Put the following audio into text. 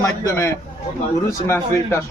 মাধ্যমে উরুস মাহফিলটা।